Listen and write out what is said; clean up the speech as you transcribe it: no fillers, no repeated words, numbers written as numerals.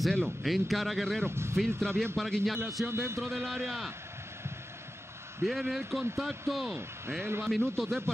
Celo, encara Guerrero, filtra bien para Gignac, acción dentro del área. Viene el contacto. El minutos de